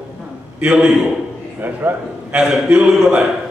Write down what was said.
Illegal. That's right. As an illegal act.